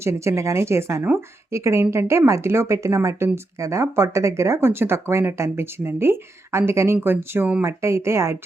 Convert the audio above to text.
చిన్న చిన్నగానే చేశాను. ఇక్కడ ఏంటంటే మధ్యలో పెట్టిన మట్టి ఉంది కదా, పొట్ట దగ్గర కొంచెం తక్కువైనట్టు అనిపించిందండి. అందుకని ఇంకొంచెం మట్టి అయితే యాడ్.